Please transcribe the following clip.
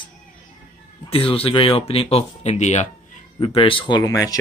This was a great opening. Oh, and the reverse holo match.